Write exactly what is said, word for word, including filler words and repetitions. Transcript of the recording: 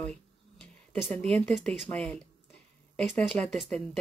Hoy. Descendientes de Ismael. Esta es la descendencia.